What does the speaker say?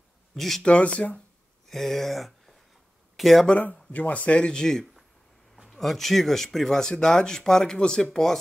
Distância, quebra de uma série de antigas privacidades para que você possa